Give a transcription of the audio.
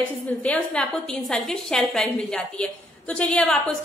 मिलते हैं उसमें आपको 3 साल की शेल्फ लाइफ मिल जाती है। तो चलिए अब आपको।